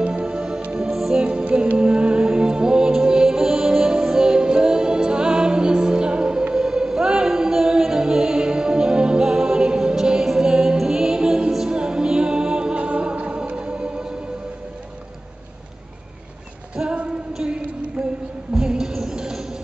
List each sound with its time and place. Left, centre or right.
0.0 s music: centre
0.8 s music: centre
1.1 s music: right
16.7 s female singing: right
17.4 s a sound: centre
18.7 s music: centre